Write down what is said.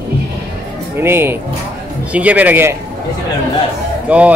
Ini. Sing pira ge? 19. Oh.